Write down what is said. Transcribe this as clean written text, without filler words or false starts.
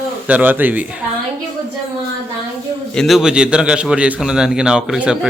తర్వాత ఇవి. Thank you Bujjamma, thank you. ఎందుకు బుజ్జి, ఇద్దరం కష్టపడి చేసుకున్న దానికి నా ఒక్కడికి సపరేట్.